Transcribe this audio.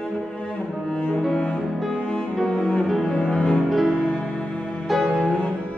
(no speech)